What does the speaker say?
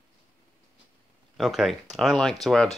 Okay, I like to add